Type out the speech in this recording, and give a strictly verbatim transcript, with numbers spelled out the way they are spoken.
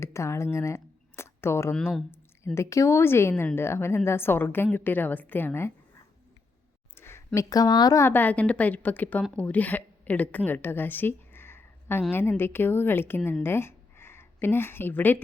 എടുത്ത ആളിങ്ങനെ തുറന്നും എന്തൊക്കെയോ ചെയ്യുന്നുണ്ട്. അവനെന്താ സ്വർഗം കിട്ടിയൊരവസ്ഥയാണ്. മിക്കവാറും ആ ബാഗിന്റെ പരിപ്പൊക്കെ ഇപ്പം ഊരി എടുക്കും കേട്ടോ കാശി. അങ്ങനെ എന്തൊക്കെയോ കളിക്കുന്നുണ്ട്. പിന്നെ ഇവിടെ.